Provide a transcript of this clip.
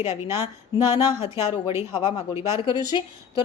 કર્યા વિના નાના હથિયારો વડે હવામાં ગોળીબાર કર્યો છે. તો